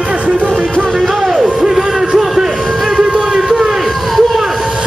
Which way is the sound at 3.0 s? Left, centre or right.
Right.